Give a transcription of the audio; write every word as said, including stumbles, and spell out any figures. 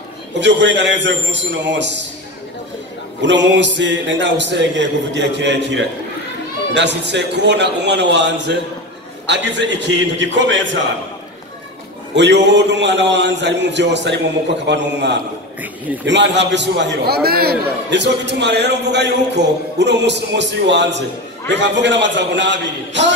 Mu by'ukuri ndanezerewe ku munsi uno munsi. Uno munsi nari ndawusengeye kuva igihe kirekire. Ndasitse kubona umwana wanje agize ikintu gikomeye cyane. Uyu ni umwana wanje, ari mu byose, ari mu mukwe, akaba n'umwana. Imana ihabwa icyubahiro. Nicyo gituma rero mvuga yuko uno munsi n'umunsi w'iwanze. Reka mvuge n'amajambo n'abiri.